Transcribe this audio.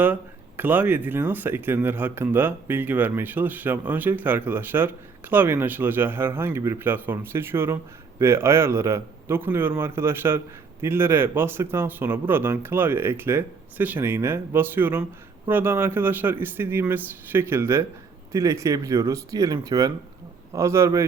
Klavye dili nasıl eklenir hakkında bilgi vermeye çalışacağım. Öncelikle arkadaşlar, klavyenin açılacağı herhangi bir platform seçiyorum ve ayarlara dokunuyorum arkadaşlar. Dillere bastıktan sonra buradan klavye ekle seçeneğine basıyorum. Buradan arkadaşlar istediğimiz şekilde dil ekleyebiliyoruz. Diyelim ki ben Azerbaycan